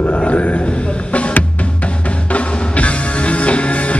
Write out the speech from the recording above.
Volare.